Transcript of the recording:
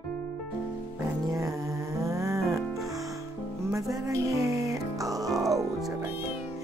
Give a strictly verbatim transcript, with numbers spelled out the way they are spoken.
마니야, 엄마 사랑해. 아우, 사랑해.